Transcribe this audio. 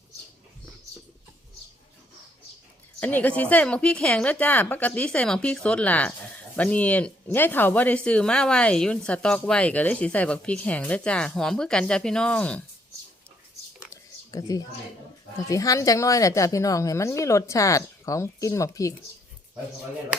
อันนี้ก็สิใส่หมกพริกแห้งเด้อจ้า ปกติใส่หมกพริกสดล่ะบัดนี้ยายเฒ่าบ่ได้ซื้อมาไว้อยู่สต็อกไว้ก็เลยสิใส่บักพริกแห้งเด้อจ้า หอมคือกันจ้าพี่น้อง ก็สิหั่นจักหน่อยแหละจ้าพี่น้องให้มันมีรสชาติของกินหมกพริก ไปเข้าไปเล่นไป